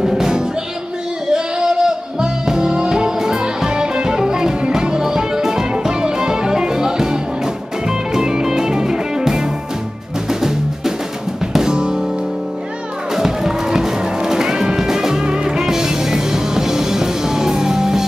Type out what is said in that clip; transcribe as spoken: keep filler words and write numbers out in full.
Drive me out of my mind. Moving on up, moving on up the line.